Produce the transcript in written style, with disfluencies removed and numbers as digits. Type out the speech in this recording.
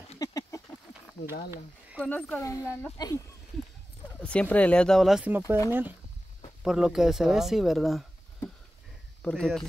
Lala. Conozco a don Lalo. Siempre le has dado lástima, pues, Daniel. Por lo que se ve, sí, ¿verdad? Porque aquí.